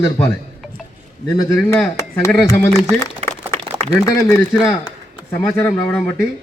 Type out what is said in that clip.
తెలపాలి. నిన్న జరిగిన సంఘటనకు సంబంధించి వెంటనే మీరు ఇచ్చిన సమాచారం రావడం బట్టి.